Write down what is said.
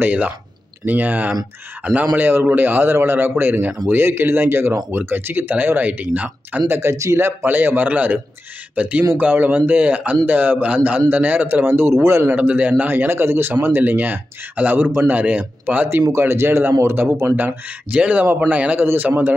தான். நீங்கள் அண்ணாமலை அவர்களுடைய ஆதரவாளராக கூட இருங்க, நம்ம ஒரே கேள்வி தான் கேட்குறோம். ஒரு கட்சிக்கு தலைவர் ஆகிட்டிங்கன்னா அந்த கட்சியில் பழைய வரலாறு, இப்போ திமுகவில் வந்து அந்த அந்த அந்த நேரத்தில் வந்து ஒரு ஊழல் நடந்ததுன்னா எனக்கு அதுக்கு சம்மந்தம் இல்லைங்க, அது அவர் பண்ணார். இப்போ அதிமுகவில் ஜெயலலிதாமா ஒரு தப்பு பண்ணிட்டாங்க, ஜெயலலிதாமா பண்ணால் எனக்கு அதுக்கு சம்மந்தம்.